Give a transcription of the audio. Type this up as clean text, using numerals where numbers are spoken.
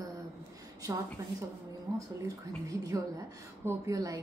Short பண்ணி சொல்ல முடியுமோ சொல்லியிருக்கோம் இந்த வீடியோவில். Hope you like.